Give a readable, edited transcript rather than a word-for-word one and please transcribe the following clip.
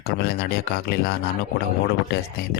ಮೇಲೆ ನಡೆಯೋಕ್ಕಾಗಲಿಲ್ಲ, ನಾನು ಕೂಡ ಓಡ್ಬಿಟ್ಟೆ ಸ್ನೇಹಿತರೆ.